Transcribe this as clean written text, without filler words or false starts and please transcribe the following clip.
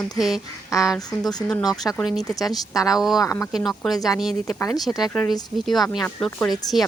মধ্যে আর সুন্দর সুন্দর নকশা করে নিতে চান, তারাও আমাকে নক করে জানিয়ে দিতে পারেন। সেটা একটা রিলস ভিডিও আমি আপলোড করেছি।